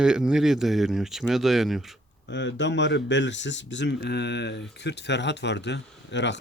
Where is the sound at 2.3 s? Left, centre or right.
Left.